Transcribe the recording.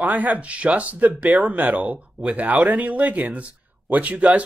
I have just the bare metal without any ligands, what you guys